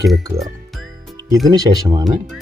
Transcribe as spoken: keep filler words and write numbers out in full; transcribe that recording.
വെക്കുക. ഇതിന് ശേഷമാണ്.